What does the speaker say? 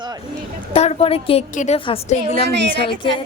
তারপরে কেক কেটে ফার্স্টেই দিলাম বিশালকে।